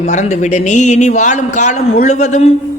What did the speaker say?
மறந்துவிடு. நீ இனி வாழும் காலம் முழுவதும்.